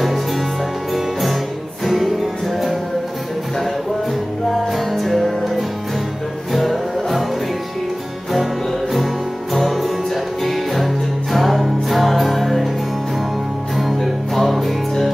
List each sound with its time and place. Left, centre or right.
1.9 s music: centre
4.7 s music: centre
9.7 s music: centre
13.7 s music: centre